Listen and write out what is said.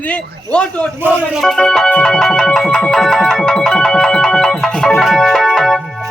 ஓட்டு ஓட்டு.